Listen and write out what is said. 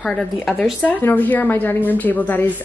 Part of the other set. And over here on my dining room table, that is